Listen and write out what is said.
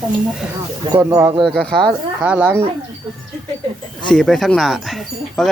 ก้นออกเลยก็ขาหลัง สีไปทางหน้า